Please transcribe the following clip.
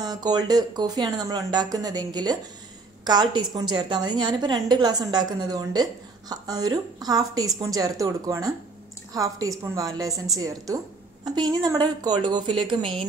Called കോഫിയാണ് നമ്മൾ ഉണ്ടാക്കുന്നതെങ്കിൽ 1/4 teaspoon ചേർത്താൽ മതി. ഞാനിപ്പോൾ 2 ഗ്ലാസ് ഉണ്ടാക്കുന്നത് കൊണ്ട് ഒരു ഹാഫ് ടീസ്പൂൺ ചേർത്ത് കൊടുക്കുവാണ്. Half teaspoon vanilla essence ചേർത്തു. അപ്പോൾ ഇനി നമ്മുടെ കോൾഡ് കോഫിയിലേക്ക് മെയിൻ